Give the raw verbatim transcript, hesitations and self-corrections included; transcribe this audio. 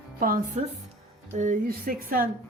Fansız. yüz seksen.